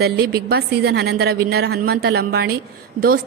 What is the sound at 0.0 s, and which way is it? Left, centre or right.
A woman's voice, right.